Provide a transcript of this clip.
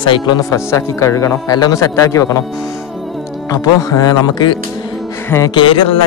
സൈക്കിളൊന്ന് ഫ്രഷാക്കി കഴുകണം, എല്ലാം ഒന്ന് സെറ്റാക്കി വെക്കണം. അപ്പോൾ നമുക്ക് കാരിയറെല്ലാം.